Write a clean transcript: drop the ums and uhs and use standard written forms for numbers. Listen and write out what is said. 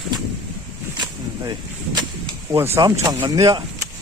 Hei huan sam thang an nia.